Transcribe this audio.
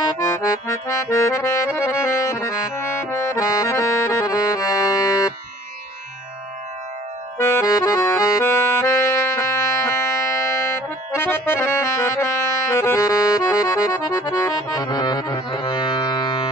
(no speech)